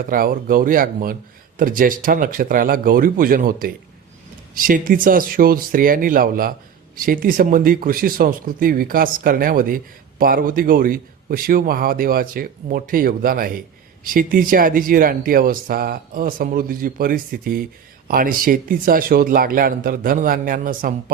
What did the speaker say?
नक्षत्रावर गौरी आगमन तर ज्येष्ठा नक्षत्राला गौरीपूजन होते. शेतीचा शोध स्त्रियांनी लावला. शेतीसंबंधी कृषी संस्कृती विकास करण्यामध्ये पार्वती गौरी व शिव महादेवाचे मोठे योगदान आहे. शेतीच्या आधीची रानटी अवस्था, असमृद्धीची परिस्थिती आणि शेतीचा शोध लागल्यानंतर धनधान्यांना.